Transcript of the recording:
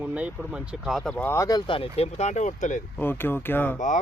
ఉన్నాయి ఇప్పుడు మంచి ఖాతా బాగా వెళ్తాను, తెంపుతా అంటే వస్తలేదు. Okay okay. బాగా.